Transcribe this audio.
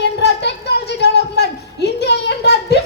என்றால் technology development, India என்றால்.